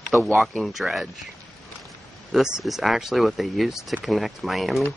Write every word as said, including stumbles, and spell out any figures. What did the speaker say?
The walking dredge. This is actually what they used to connect Miami.